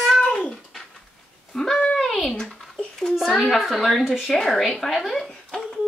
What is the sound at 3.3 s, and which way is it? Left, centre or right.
Speech, centre.